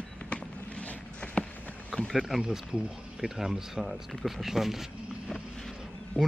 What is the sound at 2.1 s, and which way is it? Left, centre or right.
Speech, centre.